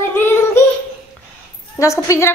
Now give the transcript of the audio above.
जा उसको पिंजरा।